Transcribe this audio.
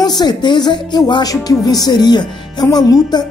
Com certeza eu acho que o venceria. É uma luta.